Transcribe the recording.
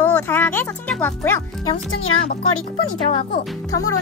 다양하게 해서 챙겨보았고요. 영수증이랑 먹거리 쿠폰이 들어가고 덤으로.